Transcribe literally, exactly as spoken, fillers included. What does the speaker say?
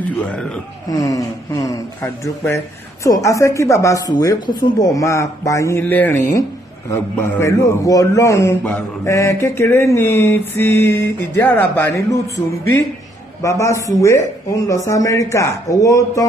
Jù wá lọ. Hmm, hmm, àdúpẹ́. So a fẹ́ kí bàbá Sùwé kó túbọ̀ máa pa yín lẹ́rìn-ín Agbára pẹ̀lú ògo Ọlọ́run. Agbára Ọlọ́run. Eh, kékeré ni ti ìdí àràbà nílùú Tùǹbí. Bàbá Sùwé ó ń lọ sí Amẹ́ríkà, owó tán.